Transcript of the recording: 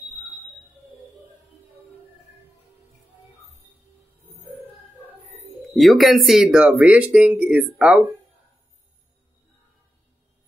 You can see the waste ink is out.